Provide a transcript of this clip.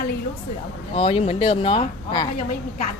รีลูกเสือเหมือนเดิม อ๋อยังเหมือนเดิมเนาะ ค่ะ อ๋อเขายังไม่มีการ